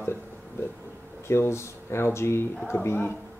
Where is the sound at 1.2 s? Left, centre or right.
Left.